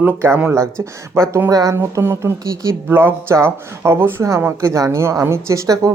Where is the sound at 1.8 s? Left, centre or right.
Right.